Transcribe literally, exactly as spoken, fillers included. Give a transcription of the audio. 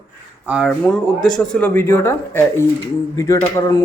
আর মূল উদ্দেশ্য ছিল ভিডিওটা, এই ভিডিওটা করার।